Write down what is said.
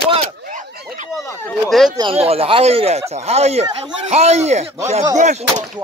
Дет ян дола, хьайра, хьайе, хьайе. Шаьш боьрша.